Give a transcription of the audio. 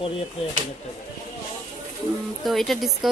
পরে আপনার 1000 টাকা। তো এটা ডিসকাউন্ট।